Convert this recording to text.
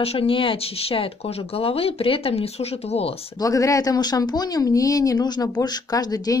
Хорошо не очищает кожу головы, при этом не сушит волосы. Благодаря этому шампуню мне не нужно больше каждый день